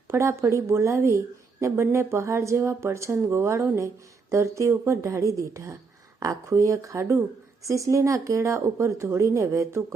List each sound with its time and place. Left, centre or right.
0.1 s speech: right